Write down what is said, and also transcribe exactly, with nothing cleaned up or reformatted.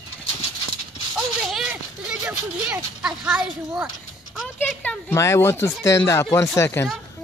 Over here, you can jump from here as high as you want. I want to jump. Maya want to stand up. One second.